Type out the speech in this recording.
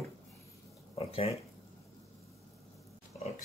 Okay. Okay.